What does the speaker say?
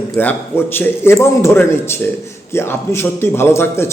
Grab করছে এবং ধরে নিচ্ছে কি আপনি সত্যি ভালো থাকতে।